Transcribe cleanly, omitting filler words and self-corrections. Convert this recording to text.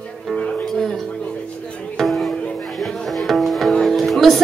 Yeah.